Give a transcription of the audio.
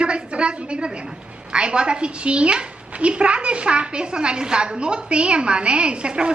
Aparecer seu braço, não tem problema. Aí bota a fitinha e pra deixar personalizado no tema, né? Isso é pra